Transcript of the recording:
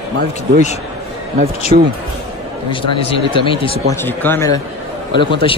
Mavic 2, Mavic 2. Tem uns dronezinhos ali também, tem suporte de câmera. Olha quantas